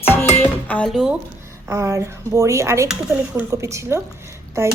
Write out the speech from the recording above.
ছিম, আলু আর বড়ি আর একটুখানি ফুলকপি ছিল, তাই।